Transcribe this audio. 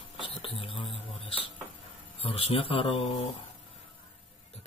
Saya dinyalakan oleh Kapolres. Harusnya kalau.